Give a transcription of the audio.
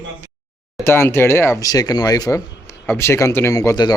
ಅಂಥೇಳಿ ಅಭಿಷೇಕನ ವೈಫ್. ಅಭಿಷೇಕ್ ಅಂತೂ ನಿಮ್ಗೆ ಗೊತ್ತೈತೆ.